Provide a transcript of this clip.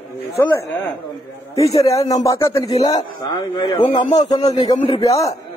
சொல்லு. டீச்சர் யாரு? நம்ம அக்கா தங்கச்சி இல்ல? உங்க அம்மாவை சொன்னது நீ கம்முன்னு இருப்பியா?